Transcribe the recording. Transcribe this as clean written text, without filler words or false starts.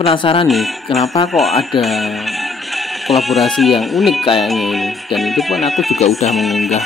Penasaran nih, kenapa kok ada kolaborasi yang unik kayaknya ini. Dan itu pun aku juga udah mengunggah.